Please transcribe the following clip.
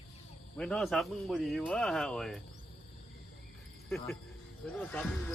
เหมือนโทรศัพท์มึงบ่ดีวะฮะโอ้ย เหมือนโทรศัพท์มึง